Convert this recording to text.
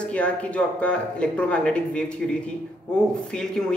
किया कि जो आपका electromagnetic wave theory थी वो फेल क्यों हुई।